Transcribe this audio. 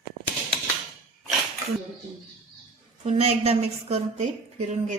पुन्हा एकदा मिक्स करून ते फिरून घेते.